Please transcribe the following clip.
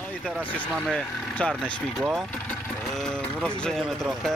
No i teraz już mamy czarne śmigło. Rozgrzejemy trochę.